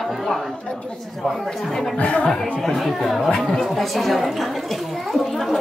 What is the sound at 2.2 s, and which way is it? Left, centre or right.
A woman's voice, centre.